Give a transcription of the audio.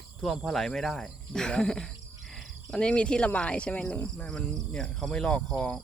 ท่วมเพราะไหลไม่ได้ดูแล้ว มันไม่มีที่ระบายใช่ไหมลุง ไม่มันเนี่ยเขาไม่ลอกคลอง